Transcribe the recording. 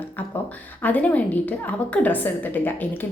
അപ്പോൾ അതിന് വേണ്ടിയിട്ട് അവൾക്ക് ഡ്രസ്സ് എടുത്തിട്ടില്ല, എനിക്ക്.